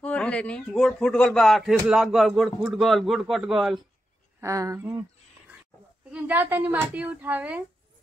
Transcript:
फोड़ लेनी। गोड़ फूट गल बा, ठेस लाग गल, गोड़ फूट गल, गोड़ कट गल। हाँ, लेकिन जा तनी माटी उठावे।